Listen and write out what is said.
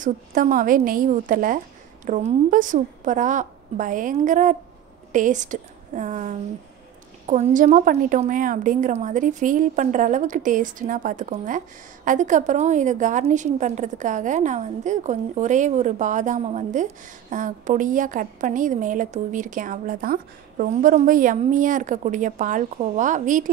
சுத்தமாகவே நெய் ஊற்றலை. ரொம்ப சூப்பராக பயங்கர டேஸ்ட்டு. கொஞ்சமாக பண்ணிட்டோமே அப்படிங்கிற மாதிரி ஃபீல் பண்ணுற அளவுக்கு டேஸ்ட்டுனா பார்த்துக்கோங்க. அதுக்கப்புறம் இதை கார்னிஷிங் பண்ணுறதுக்காக நான் வந்து ஒரே ஒரு பாதாமை வந்து பொடியாக கட் பண்ணி இது மேலே தூவியிருக்கேன். அவ்வளோதான். ரொம்ப ரொம்ப யம்மியாக இருக்கக்கூடிய பால்கோவா வீட்டில்.